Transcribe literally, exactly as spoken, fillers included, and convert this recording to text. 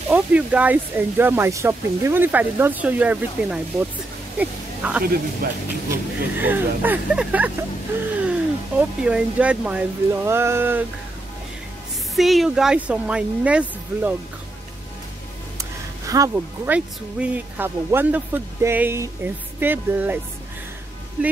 Hope you guys enjoy my shopping, even if I did not show you everything I bought. Hope you enjoyed my vlog. See you guys on my next vlog. Have a great week, have a wonderful day, and stay blessed.